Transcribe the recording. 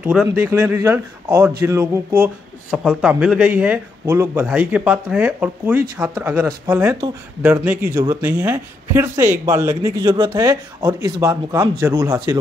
तुरंत देख लें रिजल्ट। और जिन लोगों को सफलता मिल गई है वो लोग बधाई के पात्र हैं, और कोई छात्र अगर असफल है तो डरने की ज़रूरत नहीं है, फिर से एक बार लगने की ज़रूरत है और इस बार मुकाम जरूर हासिल।